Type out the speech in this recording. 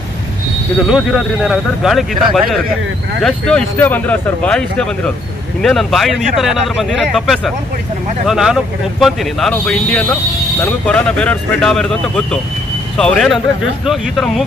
ಇದು ಲೂಸ್ ಇರೋದ್ರಿಂದ ಏನಾಗುತ್ತೆ, ಗಾಳಿಗೆ ಈ ಥರ ಬಂದೇ ಇರುತ್ತೆ. ಜಸ್ಟ್ ಇಷ್ಟೇ ಬಂದಿರೋದು ಸರ್, ಬಾಯಿ ಇಷ್ಟೇ ಬಂದಿರೋದು. ಇನ್ನೇ ನನ್ನ ಬಾಯಿ ಈ ಥರ ಏನಾದರೂ ಬಂದಿದ್ರೆ ತಪ್ಪೇ ಸರ್. ಸೊ ನಾನು ಒಪ್ಕೊಂತೀನಿ, ನಾನು ಒಬ್ಬ ಇಂಡಿಯನ್, ನನಗೂ ಕೊರೋನಾ ಬೇರೆಯವ್ರು ಸ್ಪ್ರೆಡ್ ಆಗಬಾರ್ದು ಅಂತ ಗೊತ್ತು. ಸೊ ಅವ್ರೇನಂದ್ರೆ ಜಸ್ಟ್ ಈ ಥರ ಮೂಗ್.